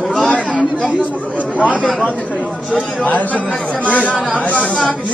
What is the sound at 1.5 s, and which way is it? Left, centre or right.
Speech, left.